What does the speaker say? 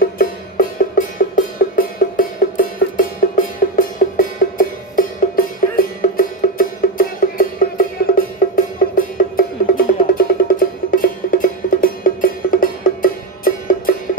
(no speech)